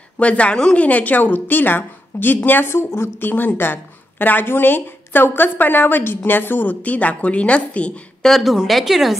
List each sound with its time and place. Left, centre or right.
0.2 s a woman's voice: left
0.8 s speech: left
2.7 s a woman's voice: left
3.3 s speech: left
8.2 s a woman's voice: centre